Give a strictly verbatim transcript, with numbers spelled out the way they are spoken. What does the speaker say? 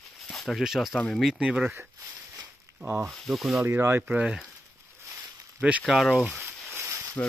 Takže ešte raz tam je Mýtny vrch a dokonalý raj pre bežkárov.